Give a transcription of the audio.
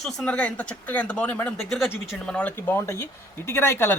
చూస్తున్నారుగా ఎంత చక్కగా ఎంత బాగున్నాయి మేడం. దగ్గరగా చూపించండి మన వాళ్ళకి బాగుంటాయి. ఇటుకరాయి కలర్.